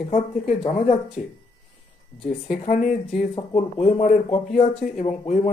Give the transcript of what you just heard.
এখান থেকে জানা যাচ্ছে যে সেখানে যে সকল ওএমআরের কপি আছে এবং ওএমআর।